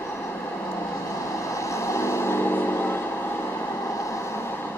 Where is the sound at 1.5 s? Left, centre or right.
Left.